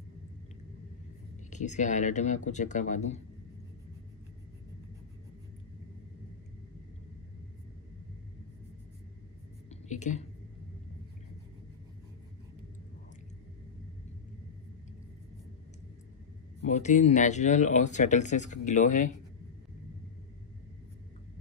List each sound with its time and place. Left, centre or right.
1.5 s speech: left
9.7 s whispering: left
16.6 s speech: left